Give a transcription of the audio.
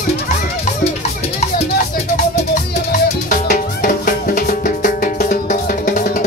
Mire, cómo lo movía la guerrita.